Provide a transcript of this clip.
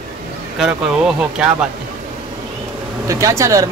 करो करो. ओ हो, क्या बात है. तो क्या चालू है?